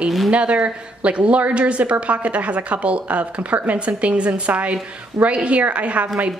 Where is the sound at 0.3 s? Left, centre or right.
Right.